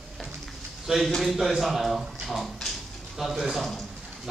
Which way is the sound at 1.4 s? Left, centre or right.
Centre.